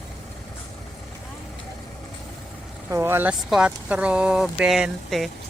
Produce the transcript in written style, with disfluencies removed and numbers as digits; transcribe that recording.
So, alas 4:20.